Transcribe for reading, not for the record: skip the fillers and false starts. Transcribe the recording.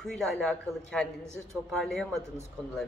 Uykuyla alakalı kendinizi toparlayamadığınız konuları.